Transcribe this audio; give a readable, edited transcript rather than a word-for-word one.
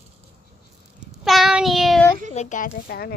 Found you! Look, guys, I found her.